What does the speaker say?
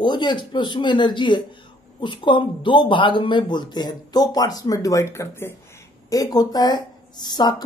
वो जो explosive energy है उसको हम दो भाग में बोलते हैं, दो पार्ट्स में डिवाइड करते हैं। एक होता है।